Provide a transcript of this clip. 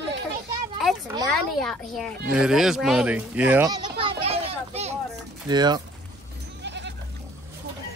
It's muddy out here. It is muddy. Yeah. Yeah.